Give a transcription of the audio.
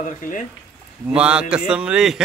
के लिए। माँ कसम रे।